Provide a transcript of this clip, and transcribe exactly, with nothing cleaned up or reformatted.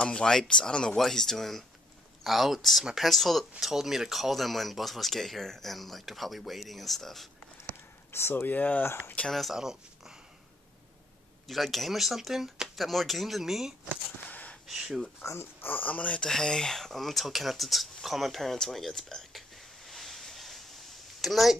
I'm wiped. I don't know what he's doing. Out. My parents told told me to call them when both of us get here, and like they're probably waiting and stuff. So yeah, Kenneth, I don't. You got game or something? Got more game than me? Shoot, I'm I'm gonna have to hey. I'm gonna tell Kenneth to t- call my parents when he gets back. Good night.